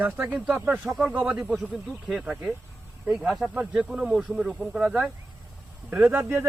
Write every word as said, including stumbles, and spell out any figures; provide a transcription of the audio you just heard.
ঘাসটা কিন্তু আপনার সকল গবাদি পশু কিন্তু খেয়ে থাকে। এই ঘাস আপনার যে কোনো মৌসুমে রোপণ করা যায়। ড্রেজার দিয়ে।